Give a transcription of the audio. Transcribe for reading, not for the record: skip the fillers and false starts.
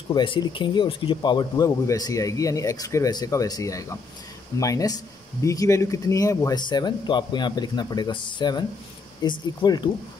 को वैसे ही लिखेंगे और उसकी जो पावर 2 है वो भी वैसे ही आएगी, यानी एक्स स्क्वायर वैसे का वैसे ही आएगा। माइनस बी की वैल्यू कितनी है, वो है 7, तो आपको यहाँ पे लिखना पड़ेगा 7 is equal to.